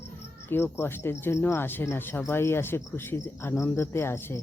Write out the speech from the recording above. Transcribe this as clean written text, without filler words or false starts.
কেউ কষ্টের জন্য আসে না, সবাই আসে খুশি আনন্দতে আসে।